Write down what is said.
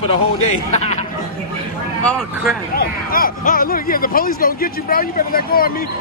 For the whole day. Oh, crap. Oh, look, yeah, the police going to get you, bro. You better let go of me.